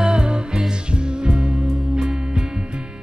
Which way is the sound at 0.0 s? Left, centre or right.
Right.